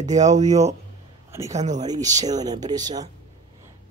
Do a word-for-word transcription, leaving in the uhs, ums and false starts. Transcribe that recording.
Audio, Alejandro Garilli, C E O de la empresa.